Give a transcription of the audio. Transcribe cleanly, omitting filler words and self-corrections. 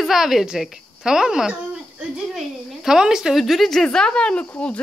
Ceza verecek. Tamam mı? Ödül verelim. Tamam işte ödülü ceza vermek olacak.